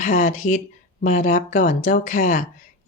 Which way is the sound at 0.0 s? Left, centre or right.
Left.